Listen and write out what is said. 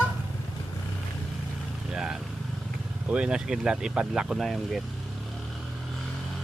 Yan. Uwi na si Kidlat, ipadlock ko na yung gate.